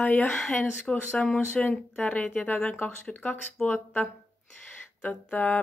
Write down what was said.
Ja ensi kuussa on mun synttärit ja täytän 22 vuotta.